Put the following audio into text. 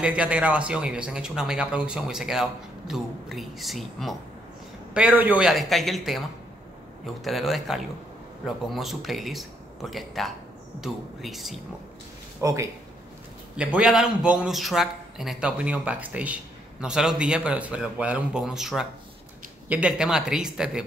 De días de grabación y hubiesen hecho una mega producción, hubiese quedado durísimo. Pero yo ya descargué el tema. Yo ustedes lo descargo, lo pongo en su playlist porque está durísimo. Ok, les voy a dar un bonus track en esta opinión backstage. No se los dije, pero les voy a dar un bonus track. Y es del tema Triste de